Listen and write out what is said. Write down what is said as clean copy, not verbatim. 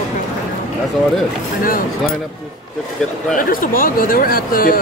That's all it is. I know. Just line up just to get the crab. Just a while ago, they were at the